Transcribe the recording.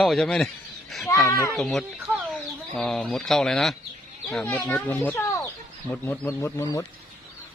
เข้าใช่ไหมเนี่ย มุดก็มุด อ๋อมุดเข้าเลยนะ มุดมุดมุดมุด มุดมุดมุดมุดมุดมุด